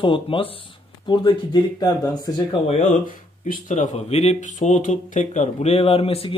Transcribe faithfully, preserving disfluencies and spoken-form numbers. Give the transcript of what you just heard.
Soğutmaz. Buradaki deliklerden sıcak havayı alıp üst tarafa verip soğutup tekrar buraya vermesi.